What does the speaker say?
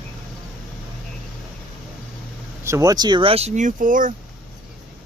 So what's he arresting you for?